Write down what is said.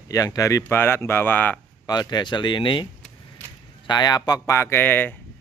Yang dari barat bawa kol diesel ini saya pok pakai.